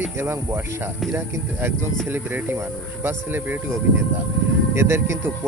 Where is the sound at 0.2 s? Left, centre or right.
Right.